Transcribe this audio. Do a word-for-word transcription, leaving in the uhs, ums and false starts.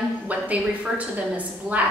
What they refer to them as black.